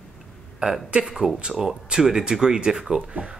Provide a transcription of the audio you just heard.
Difficult, or to a degree difficult.